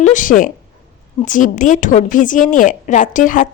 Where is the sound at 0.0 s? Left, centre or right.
Left.